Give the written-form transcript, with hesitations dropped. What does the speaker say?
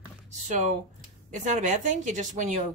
So it's not a bad thing. You just, when you